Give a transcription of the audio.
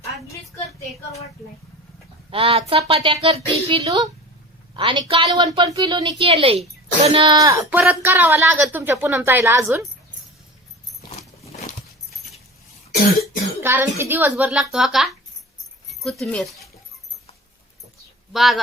आज मीच करते, कर वाटलंय. हा, चपात्या करती पिलू आणि कालवण पण पिलूनी केलंय, पण परत करावा लागल तुमच्या पूनम ताईला अजून, कारण की दिवसभर लागतो हा का कोथिंबीर बाजार.